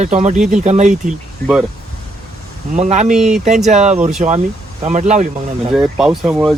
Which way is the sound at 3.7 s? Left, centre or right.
Right.